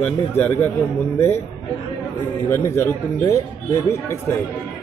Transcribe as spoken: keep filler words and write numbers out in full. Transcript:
ఇవన్నీ జరగక ముందే, ఇవన్నీ జరుగుతుందే బేబీ ఎక్స్పైర్ అయిపోయింది.